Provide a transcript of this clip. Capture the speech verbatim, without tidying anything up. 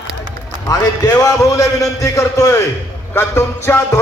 आणि देवाभाऊला विनंती करतोय का तुमच्या.